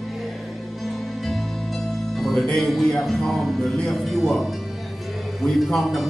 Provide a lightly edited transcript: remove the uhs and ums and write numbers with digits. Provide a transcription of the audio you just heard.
For today we have come to lift you up. We've come to